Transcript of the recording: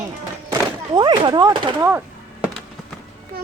โอ้ยขอโทษ ขอโทษ